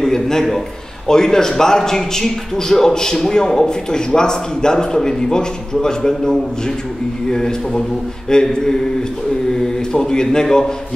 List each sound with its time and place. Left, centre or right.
0.0 s speech: centre